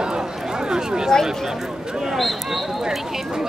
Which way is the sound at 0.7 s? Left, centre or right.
Right.